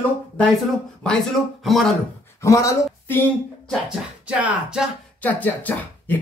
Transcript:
लो, दाएं से लो, बाएं से लो, हमारा लो, हमारा लो। 3 चा चा चा चा चा चा चा। ये।